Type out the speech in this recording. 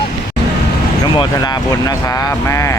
อนุโมทนาบุญนะครับแม่